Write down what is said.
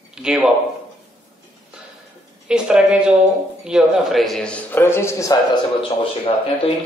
Give up. इस तरह के जो ये होते हैं फ्रेजेस, फ्रेजेस की सहायता से बच्चों को सिखाते हैं। तो।